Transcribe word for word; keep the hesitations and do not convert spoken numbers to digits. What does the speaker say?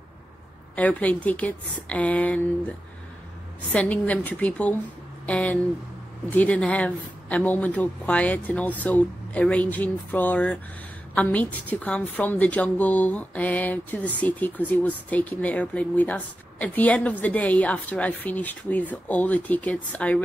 Airplane tickets and sending them to people, and didn't have a moment of quiet, and also arranging for Amit to come from the jungle uh, to the city because he was taking the airplane with us. At the end of the day, after I finished with all the tickets, I